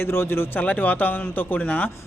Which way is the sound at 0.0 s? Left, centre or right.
Left.